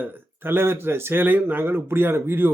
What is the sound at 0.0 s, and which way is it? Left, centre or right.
Speech, right.